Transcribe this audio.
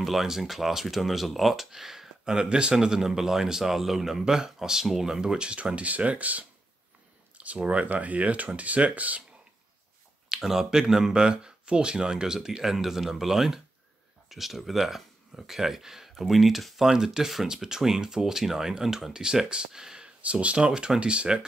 Lines in class, we've done those a lot. And at this end of the number line is our low number, our small number, which is 26. So we'll write that here, 26. And our big number, 49, goes at the end of the number line, just over there. Okay, and we need to find the difference between 49 and 26. So we'll start with 26.